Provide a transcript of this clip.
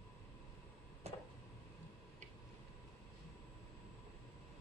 (no speech)